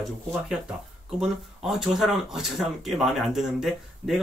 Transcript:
코가 휘었다. 그러면은 저 사람 꽤 마음에 안 드는데 내가.